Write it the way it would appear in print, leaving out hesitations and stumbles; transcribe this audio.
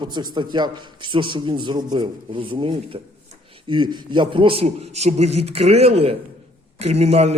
По цих статтях все, що він зробив, розумієте? І я прошу, щоб відкрили кримінальне.